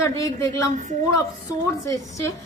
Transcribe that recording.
Day দেখলাম four of swords এসছে।